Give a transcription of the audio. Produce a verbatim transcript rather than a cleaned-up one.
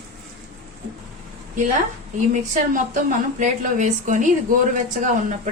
ఇలా ఈ మిక్చర్ మొత్తం మనం ప్లేట్లో వేసుకొని ఇది గోరువెచ్చగా ఉన్నప్పుడు.